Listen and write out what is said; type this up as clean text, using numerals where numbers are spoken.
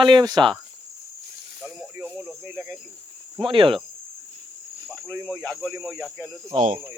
Paling besar. Kalu mok dio mulo 9 kilo. Mok dio tu. 45 ya, hargo 5 ya kilo tu. Oh. 45 ya.